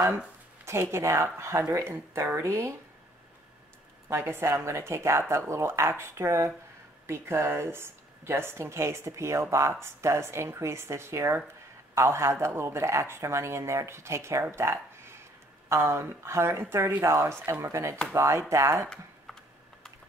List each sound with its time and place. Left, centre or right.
0.7 s speech: right
4.1 s speech: right